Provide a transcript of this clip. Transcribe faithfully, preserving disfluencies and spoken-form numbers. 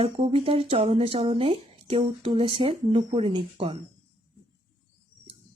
কবিতার চরণে চরণে কেউ তুলেছে নূপুর নিক্কণ।